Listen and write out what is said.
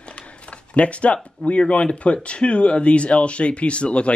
Next up, we are going to put two of these L-shaped pieces that look like